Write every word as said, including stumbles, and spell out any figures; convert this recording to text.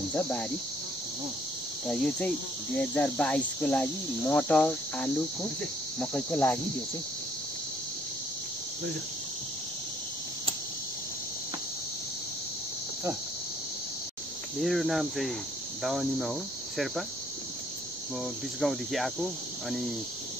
हुन्छ बारी। र यो चाहिँ दुई हजार बाइसको लागि मटर, आलुको, मकैको लागि यो चाहिँ। मेरो नाम चाहिँ दावानिमा हो शेर्पा। म बिच गाउँदेखि आएको अनि।